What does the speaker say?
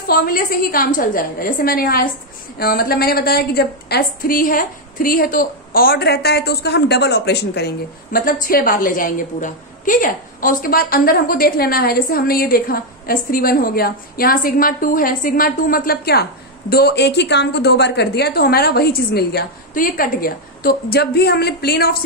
फॉर्मूले से ही काम चल जाएगा। जैसे मैंने यहाँ मतलब मैंने बताया कि जब S3 है, 3 है तो ऑड रहता है तो उसका हम डबल ऑपरेशन करेंगे, मतलब 6 बार ले जाएंगे पूरा, ठीक है। और उसके बाद अंदर हमको देख लेना है, जैसे हमने ये देखा S31 हो गया, यहाँ सिग्मा 2 है, सिग्मा 2 मतलब क्या, दो, एक ही काम को दो बार कर दिया तो हमारा वही चीज मिल गया, तो ये कट गया। तो जब भी हमने प्लेन ऑफ